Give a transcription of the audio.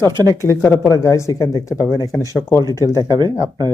অপশনে ক্লিক করার পরে গাইস এখানে দেখতে পাবেন এখানে সকল ডিটেল দেখাবে। আপনার।